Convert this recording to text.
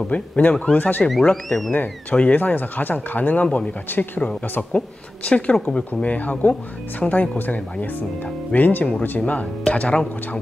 왜냐면 그 사실을 몰랐기 때문에 저희 예산에서 가장 가능한 범위가 7kg였었고 7kg급을 구매하고 상당히 고생을 많이 했습니다. 왜인지 모르지만 자잘한.